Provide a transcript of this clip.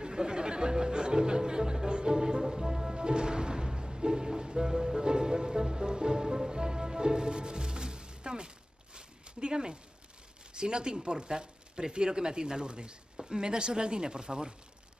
Tome. Dígame. Si no te importa, prefiero que me atienda Lourdes. ¿Me das Oraldine, por favor?